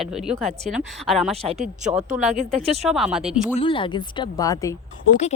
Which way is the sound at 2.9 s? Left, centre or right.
Centre.